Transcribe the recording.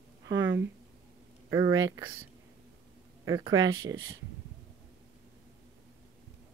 Harm, or wrecks, or crashes.